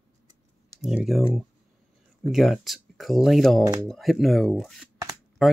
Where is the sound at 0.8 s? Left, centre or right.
Centre.